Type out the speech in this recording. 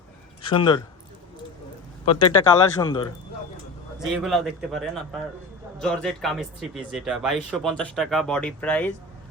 সুন্দর, প্রত্যেকটা কালার সুন্দর। যে এগুলাও দেখতে পারেন আপনার জর্জেট কামিজ থ্রি পিস, যেটা 2250 টাকা বডি প্রাইস।